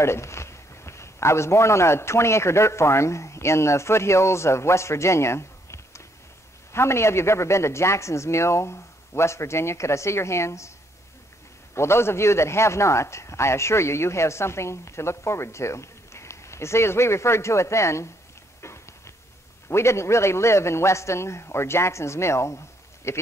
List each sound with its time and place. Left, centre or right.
0.0 s a man's voice: left
11.7 s speech: left
18.6 s a sound: left
19.7 s speech: left